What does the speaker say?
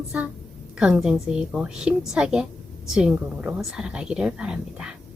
항상 긍정적이고 힘차게 주인공으로 살아가기를 바랍니다.